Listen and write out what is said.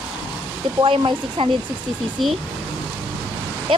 Ito po ay may 660cc.